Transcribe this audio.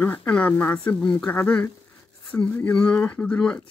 أروح العب مع سب مكعبات. استنى، يلا أروح له دلوقتي.